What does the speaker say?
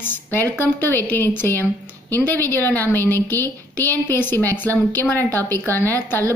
Welcome to வெற்றி நிச்சயம். இந்த வீடியோவில் நாம் இன்னைக்கு டிஎன்பிஎஸ்சி மேக்ஸில் முக்கியமான டாப்பிக்கான தள்ளு.